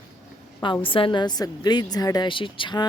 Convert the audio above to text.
पावसानं सगळीच झाडं अशी छान.